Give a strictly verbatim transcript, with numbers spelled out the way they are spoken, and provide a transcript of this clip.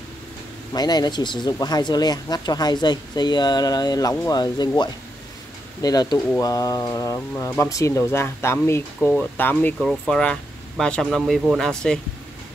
Máy này nó chỉ sử dụng có hai dơ le, ngắt cho hai dây, dây uh, nóng và dây nguội. Đây là tụ uh, băm xin đầu ra tám micro tám microfarad ba trăm năm mươi vôn a xê.